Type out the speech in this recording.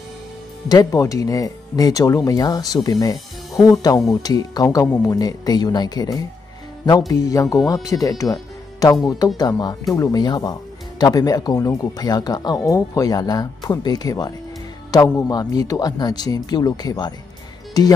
Dead body နဲ့နေကြော်လို့မရဆိုပေမဲ့ဟိုးတောင်ငူထိကောင်းကောင်းမွန်မွန်နဲ့တည်ယူနိုင်ခဲ့တယ်။နောက်ပြီးရန်ကုန်ကဖြစ်တဲ့အတွက်တောင်ငူတုတ်တံမှာမြုပ်လို့မရပါဘူး။ဒါပေမဲ့အကုန်လုံးကိုဖခင်ကအံ့ဩဖွယ်ရာလမ်းဖွင့်ပေးခဲ့ပါတယ်။တောင်ငူမှာမြေတို့အနှံခြင်းပြုတ်လုပ်ခဲ့ပါတယ်။ဒီ